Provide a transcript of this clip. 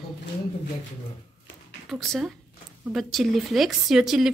पुग्छ। अब chilli flakes, यो chilli.